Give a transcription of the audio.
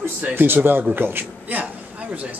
Piece of agriculture. Yeah, I would say.